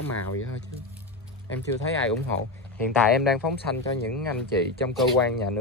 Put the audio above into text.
Màu vậy thôi chứ em chưa thấy ai ủng hộ. Hiện tại em đang phóng sanh cho những anh chị trong cơ quan nhà nước.